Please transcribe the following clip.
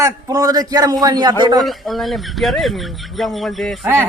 15,000 টাকা কি আর মোবাইল নিয়ে আসতে? অনলাইনে কি আরে বুড়া মোবাইল দে। হ্যাঁ।